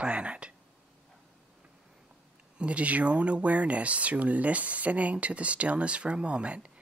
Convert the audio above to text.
Planet. It is your own awareness through listening to the stillness for a moment.